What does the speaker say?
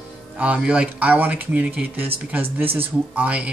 You're like, I want to communicate this because this is who I